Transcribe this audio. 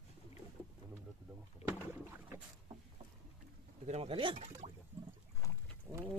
Belum sudah makan. Tidak makan ya? Oh.